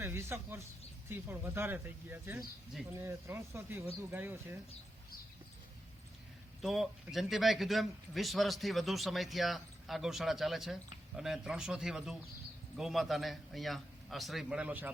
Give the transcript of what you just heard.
20 વર્ષથી પણ વધારે થઈ ગયા છે અને 300થી વધુ ગાયો છે. તો જયંતિભાઈ કીધું એમ 20 વર્ષથી વધુ સમયથી આ ગૌશાળા ચાલે છે અને 300થી વધુ ગૌમાતાને અહીંયા આશ્રય મળેલો છે.